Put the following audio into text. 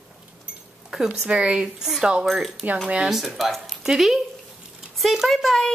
Coop's very stalwart young man. He just said bye. Did he? Say bye-bye.